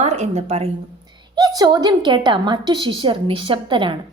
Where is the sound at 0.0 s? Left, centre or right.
Right.